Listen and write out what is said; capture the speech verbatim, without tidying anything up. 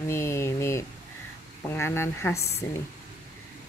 Nih, nih penganan khas ini.